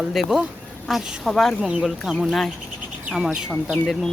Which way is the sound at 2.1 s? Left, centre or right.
Centre.